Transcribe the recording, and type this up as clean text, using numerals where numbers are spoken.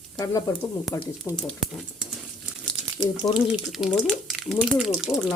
கடலைப்பருப்பு 3/4 டீஸ்பூன் போட்டிருக்கேன். இது பொரிஞ்சிட்டு இருக்கும்போது முந்திரி பருப்பு ஒரு